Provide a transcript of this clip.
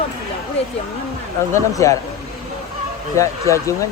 ผู้ใดเจียมเงินมา เอาเงินนำเสี่ย เสี่ยยืมเงิน